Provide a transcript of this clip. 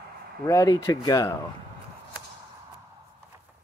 Ready to go.